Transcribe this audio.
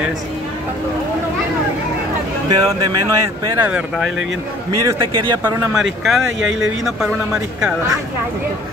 Es de donde menos espera, ¿verdad? Ahí le vino. Mire, usted quería para una mariscada y ahí le vino para una mariscada.